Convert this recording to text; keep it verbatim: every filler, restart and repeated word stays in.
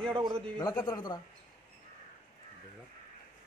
വിളക്കെത്ര എടുത്തടാ?